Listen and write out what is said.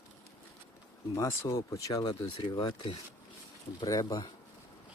Масово почала дозрівати бреба.